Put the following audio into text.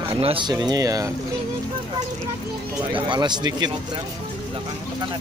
Panas jadinya ya agak panas sedikit.